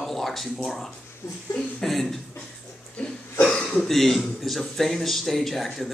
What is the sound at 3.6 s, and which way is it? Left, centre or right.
Speech, centre.